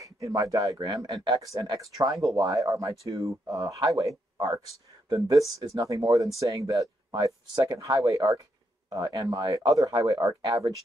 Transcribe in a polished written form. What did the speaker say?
In my diagram, and X and X triangle Y are my two highway arcs, then this is nothing more than saying that my second highway arc and my other highway arc average.